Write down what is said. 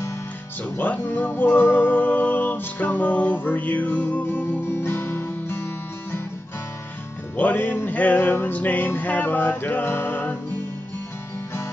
So what in the world's come over you? And what in heaven's name have I done?